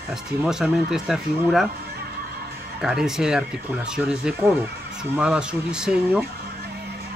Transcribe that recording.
Lastimosamente esta figura carece de articulaciones de codo, sumado a su diseño.